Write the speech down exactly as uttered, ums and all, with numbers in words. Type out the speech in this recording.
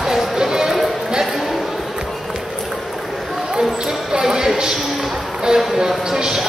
Bugge, Meppen und Tüpker Jenschen, Oldenburg, Tisch.